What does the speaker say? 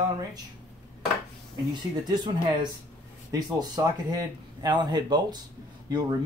Allen wrench, and you see that this one has these little socket head Allen head bolts. You'll